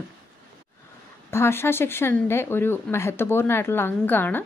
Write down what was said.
ഭാഷാ ശിക്ഷണിന്റെ ഒരു മഹത്വപൂർണ്ണമായിട്ടുള്ള അംഗമാണ്.